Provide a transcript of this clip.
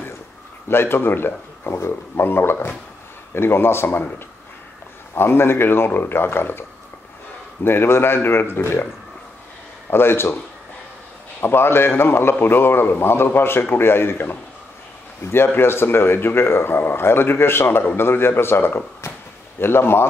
ലൈറ്റൊന്നുമില്ല, നമുക്ക് മണ്ണെണ്ണ വിളക്കാണ്. എനിക്ക് ഒന്നാം സമ്മാനം കിട്ടി. അന്ന് എനിക്ക് 700 രൂപ കിട്ടി ആ കാലത്ത്. ഇന്ന് 70,000 രൂപയ്ക്ക് തുല്യമാണ്. അതയച്ചു തന്നു. അപ്പോൾ ആ ലേഖനം വളരെ പുരോഗമന മാതൃഭാഷയിൽ കൂടി ആയിരിക്കണം. വിദ്യാഭ്യാസത്തിന്റെ ഹയർ എഡ്യൂക്കേഷൻ അടക്കം, ഉന്നത വിദ്യാഭ്യാസം അടക്കം എല്ലാം.